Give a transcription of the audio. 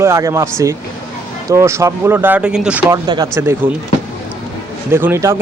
আগে মাপছি। তো সবগুলো ডায়োডে কিন্তু শর্ট দেখাচ্ছে, দেখুন দেখুন এটাও।